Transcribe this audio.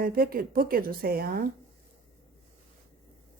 벗겨주세요.